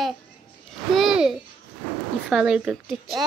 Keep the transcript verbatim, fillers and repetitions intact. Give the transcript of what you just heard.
E fala aí o Göktürk.